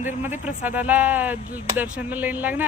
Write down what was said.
मंदिरमध्ये प्रसादाला दर्शनाला लाईन लागणार.